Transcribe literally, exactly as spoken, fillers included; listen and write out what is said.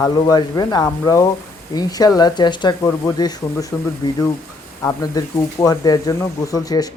ভালোবাসবেন। আমরাও ইনশাল্লাহ চেষ্টা করব যে সুন্দর সুন্দর ভিডিও আপনাদেরকে উপহার দেওয়ার জন্য। গোসল শেষ।